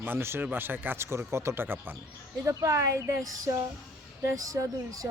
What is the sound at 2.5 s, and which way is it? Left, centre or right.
Speech, right.